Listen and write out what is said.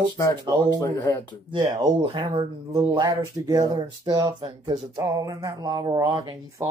Snatchbox, they had to. Yeah, old hammered little ladders together and stuff, and because it's all in that lava rock, and you fall.